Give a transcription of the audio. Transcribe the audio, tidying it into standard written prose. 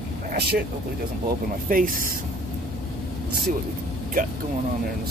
Mash it. Hopefully it doesn't blow up in my face. Let's see what we got going on there in the